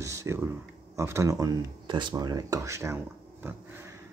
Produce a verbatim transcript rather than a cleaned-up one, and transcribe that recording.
It would, I've done it on test mode and it gushed out, but.